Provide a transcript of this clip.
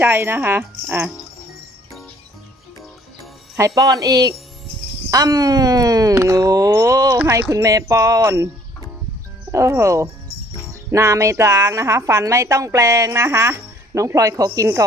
ใจนะคะอ่ะ ให้ป้อนอีก อ้ำ โอ้ให้คุณแม่ป้อน โอ้โห หน้าไม่ตรางนะคะ ฟันไม่ต้องแปลงนะคะ น้องพลอยขอกินก่อน